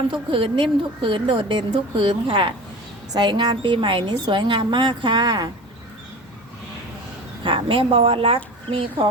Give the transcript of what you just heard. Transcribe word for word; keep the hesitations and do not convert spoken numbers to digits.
ทุกผืนนิ่มทุกผืนโดดเด่นทุกผืนค่ะ ใส่งานปีใหม่นี้สวยงามมากค่ะ ค่ะ แม่บวรักษ์มีของ